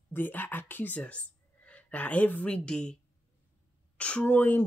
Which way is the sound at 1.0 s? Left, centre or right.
Left.